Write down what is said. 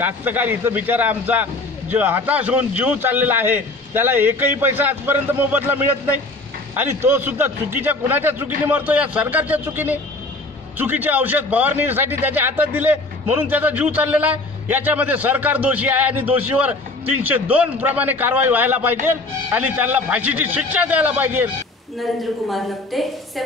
कास्तकार इथं बिचारा आमचा जो हताश होऊन जीव चाललेला आहे, त्याला एकही पैसा आजपर्यंत मोबदला मिळत नाही आणि तो सुद्धा चुकीच्या कुणाच्या चुकीने मरतो? या सरकारच्या चुकीने. चुकीचे औषध फवारणीसाठी त्याच्या हातात दिले म्हणून त्याचा जीव चाललेला आहे. याच्यामध्ये सरकार दोषी आहे आणि दोषीवर 302 प्रमाणे कारवाई व्हायला पाहिजे आणि त्यांना फाशीची शिक्षा द्यायला पाहिजे. नरेंद्र कुमार नप्ते.